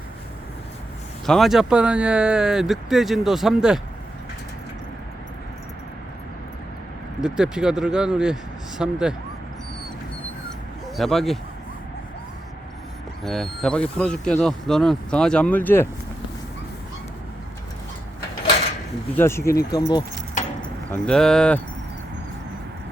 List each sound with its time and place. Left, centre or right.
1.3 s speech: centre
7.2 s speech: centre
10.9 s speech: centre
13.2 s speech: centre
19.1 s speech: centre
20.9 s speech: centre